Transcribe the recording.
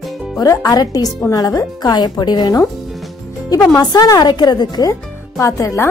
ஒரு அரை டீஸ்பூன் அளவு காயப்பொடி வேணும். இப்போ மசாலா அரைக்கிறதுக்கு பார்த்துடலாம்.